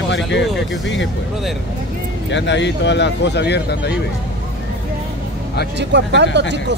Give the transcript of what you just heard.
Mari, ¿qué finge, pues? Brother. Que anda ahí toda la cosa abierta, anda ahí, ve. Ah, chico espanto, chico.